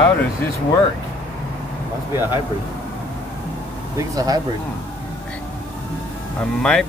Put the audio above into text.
How does this work? Must be a hybrid. I think it's a hybrid. I might.